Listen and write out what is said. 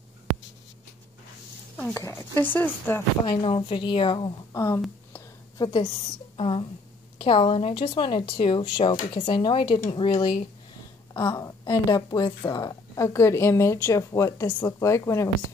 Okay, this is the final video for this cowl, and I just wanted to show because I know I didn't really end up with a good image of what this looked like when it was